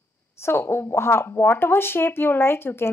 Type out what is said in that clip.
So whatever shape you like, you can